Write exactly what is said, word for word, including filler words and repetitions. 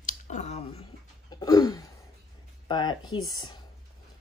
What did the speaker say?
Um, but he's...